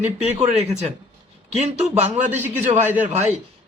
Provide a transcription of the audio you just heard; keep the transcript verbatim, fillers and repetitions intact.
Pay করে রেখেছেন। কিন্তু বাংলাদেশি কিছু ভাইদের ভাই।